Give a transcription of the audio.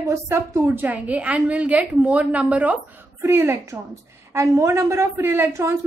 वो सब टूट जाएंगे and will get more number of free electrons, and more number of free electrons.